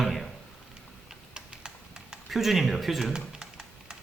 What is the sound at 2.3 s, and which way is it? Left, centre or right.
Speech, centre.